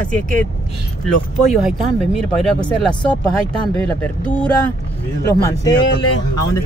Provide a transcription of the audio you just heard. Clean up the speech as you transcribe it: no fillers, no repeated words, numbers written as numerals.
Así es que los pollos ahí están, ve, mire, para ir a cocer las sopas, ahí están, ve, las verduras, los manteles. ¿A dónde?